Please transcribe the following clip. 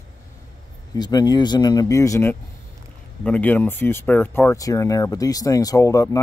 He's been using and abusing it. I'm going to get him a few spare parts here and there, but these things hold up